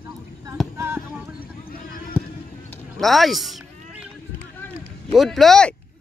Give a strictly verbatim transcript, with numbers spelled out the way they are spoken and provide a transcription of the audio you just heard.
Nice. Good play.